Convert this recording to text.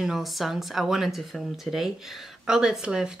Songs I wanted to film today. All that's left.